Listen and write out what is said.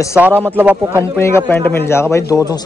सारा मतलब आपको कंपनी का पैंट मिल जाएगा भाई, 200।